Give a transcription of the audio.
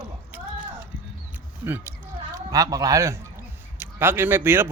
ผักบักหลายเลย ผักนี่แม่ปีแล้ว